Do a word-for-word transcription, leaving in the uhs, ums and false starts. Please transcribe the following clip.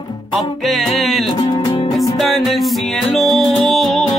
Aquel que está en el cielo.